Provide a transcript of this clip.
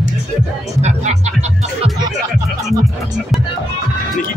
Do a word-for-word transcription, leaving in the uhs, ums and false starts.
Niki.